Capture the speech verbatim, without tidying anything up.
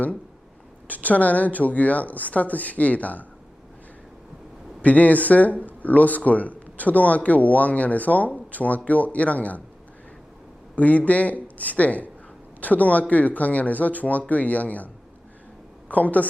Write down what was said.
추천하는 조기유학 스타트 시기이다. 비즈니스, 로스쿨, 초등학교 오 학년에서 중학교 일 학년, 의대, 치대, 초등학교 육 학년에서 중학교 이 학년, 컴퓨터.